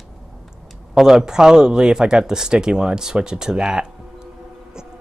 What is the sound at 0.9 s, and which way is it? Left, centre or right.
Speech, centre.